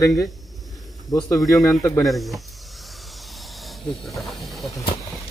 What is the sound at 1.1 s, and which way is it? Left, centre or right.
Speech, centre.